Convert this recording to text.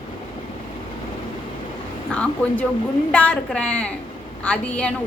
நான் கொஞ்சம் குண்டாக இருக்கிறேன், அது ஏன்னு.